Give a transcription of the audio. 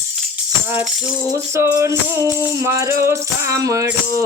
સાચું સોનું મારો સામળો.